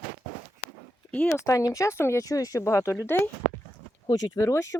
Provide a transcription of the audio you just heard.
І останнім часом я чую, що багато людей хочуть вирощувати.